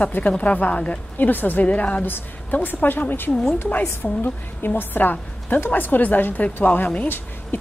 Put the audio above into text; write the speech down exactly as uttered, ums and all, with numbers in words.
Aplicando para a vaga e dos seus liderados. Então você pode realmente ir muito mais fundo e mostrar tanto mais curiosidade intelectual realmente e